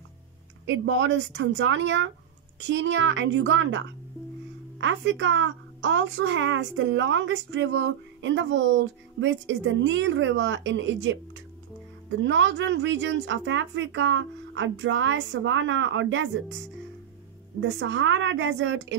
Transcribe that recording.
It borders Tanzania, Kenya and Uganda. Africa also has the longest river in the world, which is the Nile River in Egypt. The northern regions of Africa are dry savanna or deserts. The Sahara Desert in